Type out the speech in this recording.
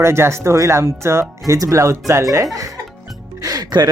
थोडं जास्त होईल आमचं, हेच ब्लाऊज चाललंय खरं.